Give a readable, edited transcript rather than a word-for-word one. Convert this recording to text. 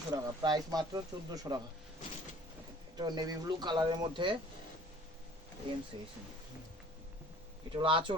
টাকা প্রাইস, মাত্র 1400 টাকা। এটা নেভি ব্লু কালারের মধ্যে, এম সাইজ। এটা হলো আঁচল।